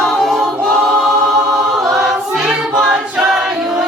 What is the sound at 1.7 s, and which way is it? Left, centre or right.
Choir, centre.